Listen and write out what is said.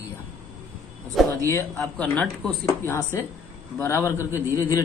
उसके बाद ये आपका नट को सिर्फ यहाँ से बराबर करके धीरे धीरे।